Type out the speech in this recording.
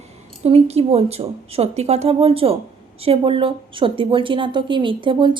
তুমি কি বলছো? সত্যি কথা বলছো? সে বলল, সত্যি বলছি না তো কি মিথ্যে বলছি?